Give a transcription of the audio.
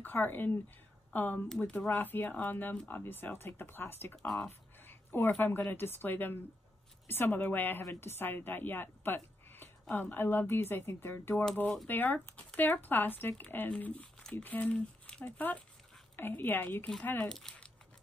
Carton with the raffia on them. Obviously, I'll take the plastic off, or if I'm going to display them some other way, I haven't decided that yet. But I love these. I think they're adorable. They are plastic, and you can, yeah, you can kind of